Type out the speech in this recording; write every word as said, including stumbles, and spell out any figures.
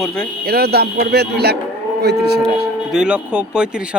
পড়বে? এটার দাম পড়বে দুই লাখ পঁয়ত্রিশ হাজার। দুই লক্ষ পঁয়ত্রিশ।